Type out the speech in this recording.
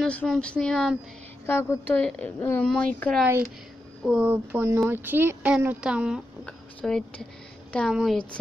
Danas vam snimam kako to je moj kraj po noći. Eno tamo, kako što vidite, tamo je.